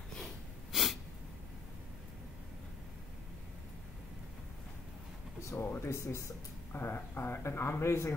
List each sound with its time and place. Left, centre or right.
0.2 s snort: centre
5.7 s speech: left
6.7 s speech: left